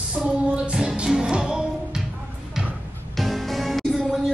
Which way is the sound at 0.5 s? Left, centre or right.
Right.